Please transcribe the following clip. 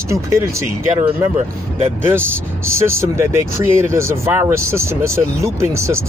Stupidity. You got to remember that this system that they created is a virus system. It's a looping system.